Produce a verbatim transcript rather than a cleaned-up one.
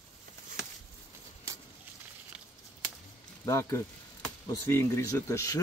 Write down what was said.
Dacă o să fie îngrijită și